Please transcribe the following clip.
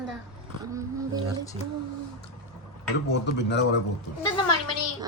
ഇറച്ചി. ഒരു പോത്ത് പിന്നാലെ കുറെ പോത്ത്. ഇതെന്താ മണിമണി?